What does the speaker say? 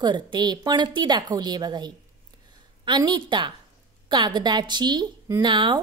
करते. पणती दाखवली आहे बघा ही. अनिता कागदाची नाव.